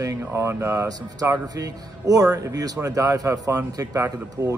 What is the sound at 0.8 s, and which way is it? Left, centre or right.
Speech, right.